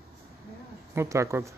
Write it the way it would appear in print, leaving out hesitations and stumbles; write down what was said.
Вот так вот.